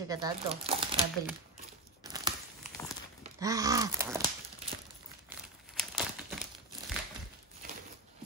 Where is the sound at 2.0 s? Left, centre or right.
Centre.